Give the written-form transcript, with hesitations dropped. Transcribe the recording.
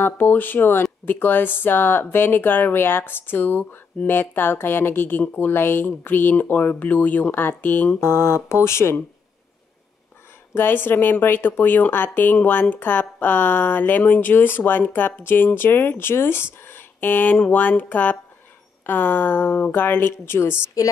potion because vinegar reacts to metal, kaya nagiging kulay green or blue yung ating potion. Guys, remember, ito po yung ating 1 cup lemon juice, 1 cup ginger juice, and 1 cup garlic juice.